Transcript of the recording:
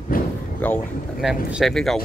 Gầu anh em xem cái gầu.